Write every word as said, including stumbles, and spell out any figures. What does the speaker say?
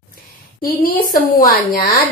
Ini semuanya.